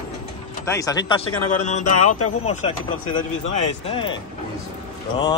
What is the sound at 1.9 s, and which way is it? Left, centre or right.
Speech, left.